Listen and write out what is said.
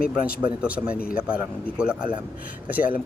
May branch ba nito sa Manila? Parang hindi ko lang alam. Kasi alam